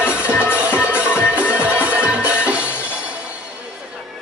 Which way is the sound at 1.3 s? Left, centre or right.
Centre.